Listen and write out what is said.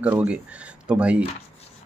करोगे तो भाई।